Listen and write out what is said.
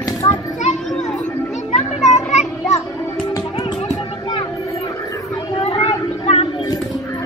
പക്ഷേ നമ്മുടെ റെഡോ.